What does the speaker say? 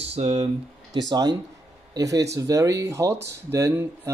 Design. If it's very hot, then